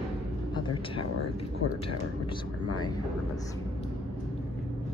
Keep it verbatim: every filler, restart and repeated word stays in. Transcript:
other tower, the quarter tower, which is where my room is.